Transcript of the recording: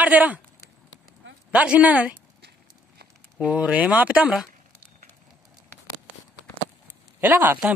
ఆడదేరా దారి చిన్నది. ఓరేం ఆపితాం రా. ఎలాగ అర్థం.